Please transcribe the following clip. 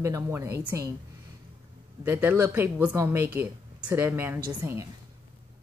Been no more than 18. That little paper was going to make it to that manager's hand.